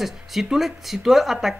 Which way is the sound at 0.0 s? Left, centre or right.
Centre.